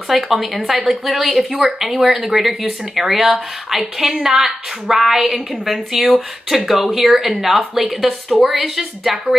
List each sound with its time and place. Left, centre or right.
0.1 s a woman's voice: centre